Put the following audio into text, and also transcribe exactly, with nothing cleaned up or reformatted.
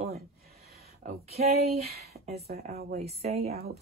On. Okay, as I always say, I hope.